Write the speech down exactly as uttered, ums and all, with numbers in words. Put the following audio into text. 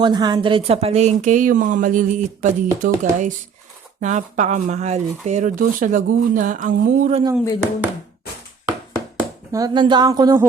one hundred sa palengke, yung mga maliliit pa dito, guys. Napakamahal. Pero doon sa Laguna, ang mura ng melon. Natandaan ko no.